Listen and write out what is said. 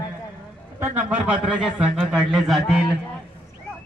तर नंबर पात्राचे संघ काढले जातील.